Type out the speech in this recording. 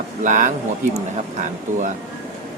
ล้างหัวพิมพ์นะครับ ผ่านตัว